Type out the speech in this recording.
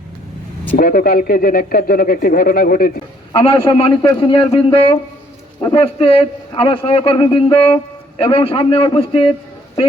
গতকালকে যে ন্যাক্কারজনক একটি ঘটনা ঘটেছে, আমার সম্মানিত সিনিয়র বৃন্দ উপস্থিত, আমার সহকর্মীবৃন্দ এবং সামনে উপস্থিত।